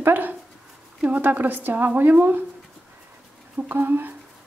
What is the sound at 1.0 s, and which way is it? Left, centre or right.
A woman's voice, right.